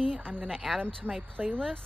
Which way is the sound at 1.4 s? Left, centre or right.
Right.